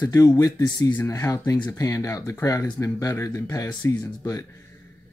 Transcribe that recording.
To do with this season and how things have panned out. The crowd has been better than past seasons, but